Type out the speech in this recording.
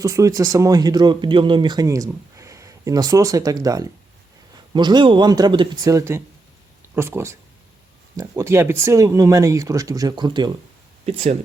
Стосується самого гідропідйомного механізму і насоса і так далі. Можливо, вам треба буде підсилити розкоси. Так, от я підсилив, ну, в мене їх трошки вже крутило. Підсилив.